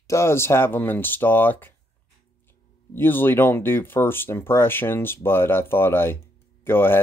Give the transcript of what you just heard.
Does have them in stock. Usually don't do first impressions, but I thought I'd go ahead.